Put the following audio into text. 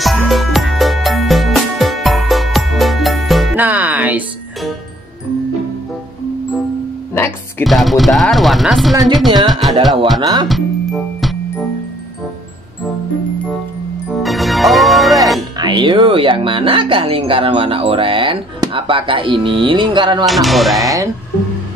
Nice. Next, kita putar warna selanjutnya adalah warna oranye. Ayo, yang manakah lingkaran warna oranye? Apakah ini lingkaran warna oranye?